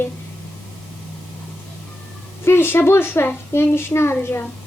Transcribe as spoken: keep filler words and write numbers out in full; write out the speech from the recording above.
Neyse, boş ver. Yenisini alacağım.